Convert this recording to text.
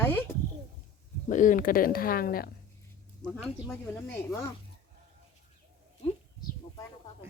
มื้ออื่นก็เดินทางแล้ว บ่ห้ามสิมาอยู่นำแม่บ่ หึบ่ไปนำเขาก็